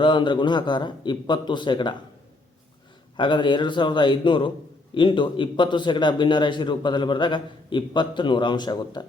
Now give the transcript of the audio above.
ಅಂದರೆ ಗುಣಾಕಾರ 20%. ಹಾಗಾದರೆ 2500 ಇಂಟು 20% ಭಿನ್ನರಾಶಿ ರೂಪದಲ್ಲಿ ಬರೆದಾಗ 20 ನೂರಾಂಶ ಆಗುತ್ತೆ.